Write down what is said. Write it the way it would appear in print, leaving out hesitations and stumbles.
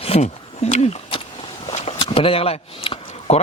പിന്നെ ഞങ്ങളെ.